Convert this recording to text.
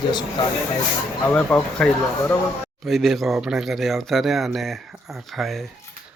જશું કાલ ફાઇનલ. હવે પફ ખાઈ લો, બરોબર? ભાઈ દેખો, આપણે ઘરે આવતા રહ્યા અને આ ખાય.